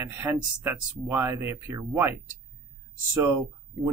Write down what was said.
And hence that's why they appear white. So when